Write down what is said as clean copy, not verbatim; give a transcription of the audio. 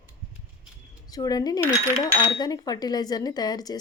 చూడండి, నేను ఇక్కడ ఆర్గానిక్ ఫర్టిలైజర్ని తయారు చేస్తున్నాను.